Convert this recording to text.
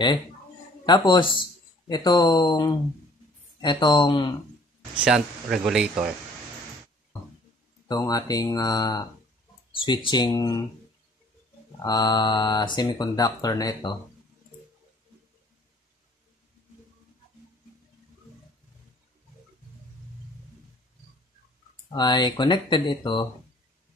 Okay? Tapos, itong shunt regulator, itong ating switching semiconductor na ito, ay connected ito.